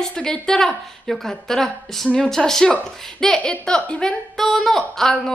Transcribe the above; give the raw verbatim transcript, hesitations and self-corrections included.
人がいたら、よかったら一緒にお茶しよう。で、えっと、イベントの、あの、